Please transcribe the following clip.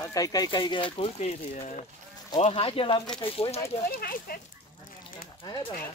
Cây cuối kia thì ủa hái chưa Lâm, cái cây cuối hái chưa? Hái hết rồi hả?